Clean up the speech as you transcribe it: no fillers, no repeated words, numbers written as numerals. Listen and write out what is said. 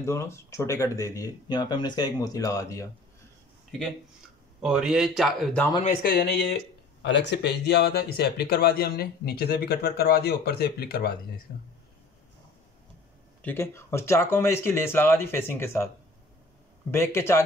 दोनों छोटे कट दे दिए। यहाँ पे हमने इसका एक मोती लगा दिया, ठीक है। और ये दामन में इसका यानी ये अलग से पेज दिया हुआ था, इसे एप्लिक करवा दिया हमने, नीचे से भी कटवर्क करवा दिया, ऊपर से एप्लिक करवा दिया इसका, ठीक है। और चाकों में इसकी लेस लगा दी फेसिंग के साथ, बैक के चाक।